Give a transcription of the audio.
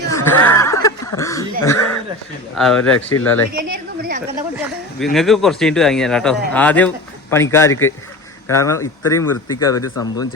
ആ, ഒരു രക്ഷയില്ല അല്ലേ? നിങ്ങൾക്ക് കുറച്ച് കഴിഞ്ഞിട്ട് വാങ്ങി തരാം കേട്ടോ. ആദ്യം പണിക്കാർക്ക്, കാരണം ഇത്രയും വൃത്തിക്ക് അവർ സംഭവം.